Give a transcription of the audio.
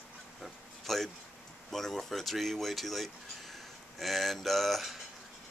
I played Modern Warfare 3 way too late, and